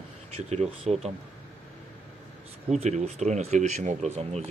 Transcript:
400 скутере устроено следующим образом. Ну,